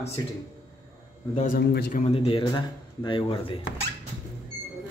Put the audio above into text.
سیټینګ. نو دا زمونږ چې کومه دی دیره ده، دا یې ور دی.